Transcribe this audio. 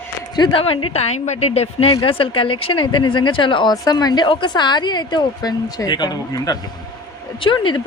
చూద్దామండి టైం బట్టి డెఫినెట్గా. అసలు కలెక్షన్ అయితే నిజంగా చాలా అవసరం అండి. ఒకసారి అయితే ఓపెన్ చేద్దాం. ఏ కలర్ ఓపెన్ చేయమంటే అది చెప్పండి. చూడండి, ఇది.